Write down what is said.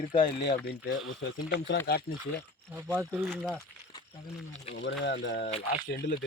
இருக்கா இல்லையா அப்படின்ட்டு ஒரு சில சிம்டம்ஸ்லாம் காட்டுனுச்சு. பார்த்து தெரியுதுங்களா? இங்க பாருங்க, அந்த லாஸ்ட் எண்டில்.